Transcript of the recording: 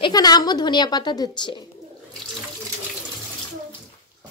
এখানে আম্মু ধনিয়া পাতা ধুচ্ছে।